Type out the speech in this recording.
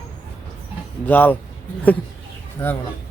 জাল। পারবো না।